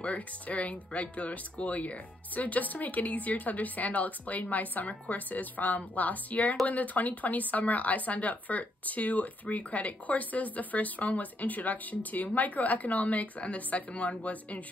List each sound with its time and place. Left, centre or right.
0.0 s speech: left
6.4 s speech: centre
6.7 s speech: left